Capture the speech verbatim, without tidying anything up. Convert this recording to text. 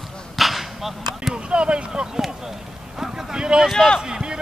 Już, dawaj już kroku! Miro, stacji, Miro!